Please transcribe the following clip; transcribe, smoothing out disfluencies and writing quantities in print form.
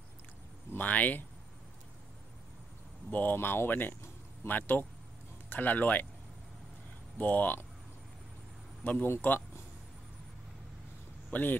หมาย บ่อเหมาวันนี้ มาตกคันละ 100 บ่อบำรุงเกาะ วันนี้